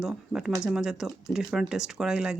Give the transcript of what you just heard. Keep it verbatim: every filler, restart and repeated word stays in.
But মাঝে মাঝে তো ডিফারেন্ট টেস্ট করাই লাগে।